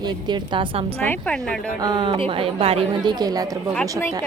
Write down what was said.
1-1.5 तास आमचा बारीमध्ये गेला. तर बघू शकता.